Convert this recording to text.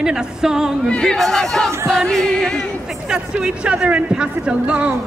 And a song. Viva la company! Success to each other and pass it along.